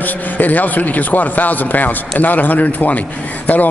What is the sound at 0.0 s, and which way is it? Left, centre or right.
A man's voice, left.